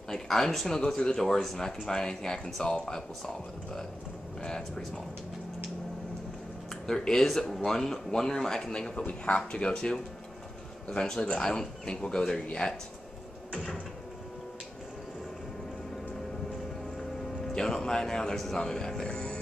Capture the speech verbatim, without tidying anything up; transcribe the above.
Like, I'm just gonna go through the doors, and I can find anything I can solve, I will solve it, but eh, it's pretty small. There is one, one room I can think of that we have to go to eventually, but I don't think we'll go there yet. Don't mind now, there's a zombie back there.